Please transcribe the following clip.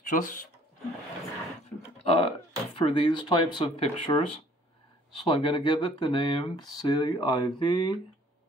Just for these types of pictures. So I'm going to give it the name CIV.